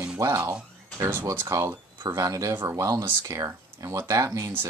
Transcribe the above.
Well, there's what's called preventative or wellness care. And what that means